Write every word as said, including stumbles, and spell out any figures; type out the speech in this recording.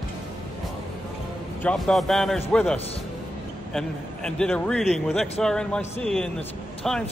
Dropped our banners with us and, and did a reading with X R N Y C in this Times.